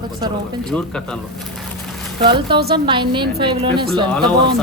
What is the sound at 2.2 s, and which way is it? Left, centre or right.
Speech, centre.